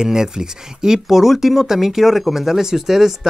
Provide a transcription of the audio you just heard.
Netflix. Y por último, también quiero recomendarles, si usted está